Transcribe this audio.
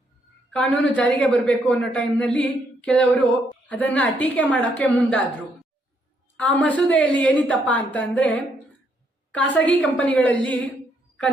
ಕಾನೂನು ಜಾರಿಗೆ ಬರಬೇಕು ಅನ್ನೋ ಟೈಮ್ನಲ್ಲಿ ಕೆಲವರು ಅದನ್ನು ಟೀಕೆ ಮಾಡೋಕ್ಕೆ ಮುಂದಾದರು. ಆ ಮಸೂದೆಯಲ್ಲಿ ಏನಿತ್ತಪ್ಪ ಅಂತಂದರೆ, ಖಾಸಗಿ ಕಂಪನಿಗಳಲ್ಲಿ.